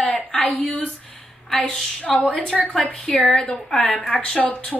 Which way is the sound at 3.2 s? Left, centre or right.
Left.